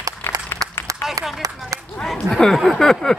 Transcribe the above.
解散ですので。